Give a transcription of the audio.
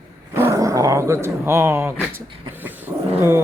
হ্যাঁ করছে, হ্যাঁ করছে।